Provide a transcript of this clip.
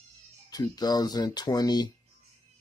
2020.